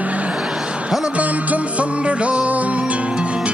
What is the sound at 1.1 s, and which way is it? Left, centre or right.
Music, right.